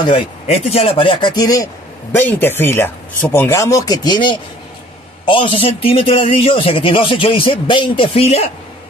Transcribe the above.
Dónde va a ir. Este ya la pared acá tiene 20 filas. Supongamos que tiene 11 centímetros de ladrillo, o sea que tiene 12, yo hice 20 filas.